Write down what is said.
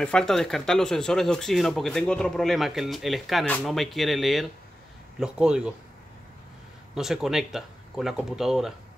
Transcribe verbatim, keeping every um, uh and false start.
Me falta descartar los sensores de oxígeno porque tengo otro problema, que el, el escáner no me quiere leer los códigos. No se conecta con la computadora.